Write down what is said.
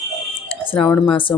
శ్రావణ మాసం.